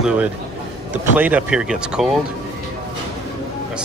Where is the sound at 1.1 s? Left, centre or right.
Centre.